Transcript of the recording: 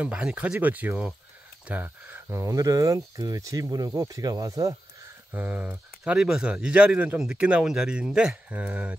많이 커지겠지요. 자, 오늘은 그 지인분하고 비가 와서 쌀이버섯 이 자리는 좀 늦게 나온 자리인데.